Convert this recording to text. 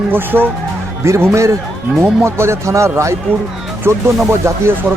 সংঘর্ষ বীরভূমের মোহাম্মদবাজার থানার রায়পুর 14 নম্বর জাতীয় সড়ক।